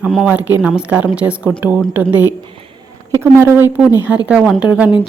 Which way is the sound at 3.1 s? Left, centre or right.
Right.